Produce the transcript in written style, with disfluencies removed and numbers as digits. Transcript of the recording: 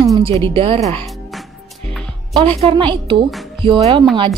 Yang menjadi darah. Oleh karena itu, Yoel mengajak